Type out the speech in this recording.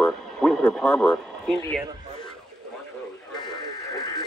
Winthrop Harbor, Indiana Harbor, Montrose Harbor.